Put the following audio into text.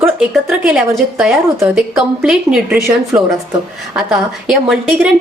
एकत्र केल्यावर जे तयार होतं ते complete nutrition floor असतं. आता या मल्टीग्रेन.